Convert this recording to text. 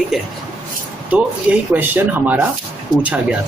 ठीक है, तो यही क्वेश्चन हमारा पूछा गया।